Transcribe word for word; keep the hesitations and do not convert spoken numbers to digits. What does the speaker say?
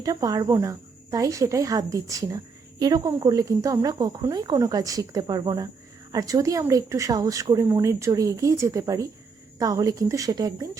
এটা পারবো না, তাই সেটাই হাত দিচ্ছি না। এরকম করলে কিন্তু আমরা কখনোই কোনো কাজ শিখতে পারবো না। আর যদি আমরা একটু সাহস করে মনের জোরে এগিয়ে যেতে পারি, তাহলে কিন্তু সেটা একদিন।